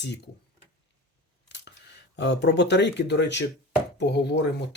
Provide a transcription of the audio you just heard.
Сіку. Про батарейки, до речі, поговоримо.